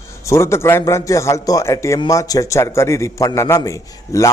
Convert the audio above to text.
Surat crime બ્રાન્ચે હાલ તો એટીએમમાં છેડછાડ કરી રિફંડના નામે.